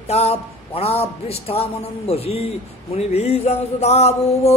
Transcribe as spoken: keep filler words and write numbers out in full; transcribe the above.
তাপ অনাবৃষ্ঠামনম্বসি মুনিভিः সংস্তুতা।